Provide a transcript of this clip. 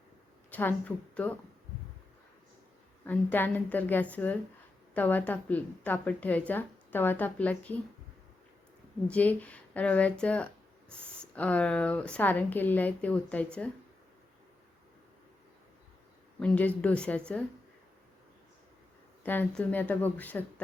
छान फुगतो. आणि त्यानंतर गॅसवर तवा तापत ठेवायचा. तवा तापला की जे रव्याचं सारण केलेलं आहे ते ओतायचं, म्हणजेच डोस्याचं. त्यानंतर तुम्ही आता बघू शकता.